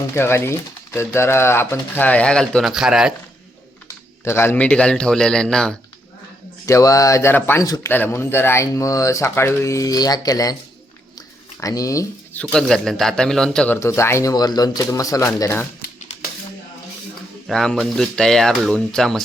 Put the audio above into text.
खाली तर जरा आपण ह्या घालतो ना खारात, तर काल मीठ घालून ठेवलेलं आहे ना, तेव्हा जरा पाणी सुटलेलं, म्हणून जरा आईन मग सकाळी ह्या केल्या आणि सुकत घातलं. तर आता मी लोणचं करतो. तर आईने बघा लोणच्याचा मसाला आणला ना, रामबंधू तयार लोणचा मसाला.